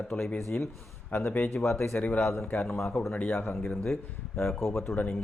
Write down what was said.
தொலைபேசியில் அந்த பேச்சுவார்த்தை சரிவராதன் காரணமாக உடனடியாக அங்கிருந்து கோபத்துடன்.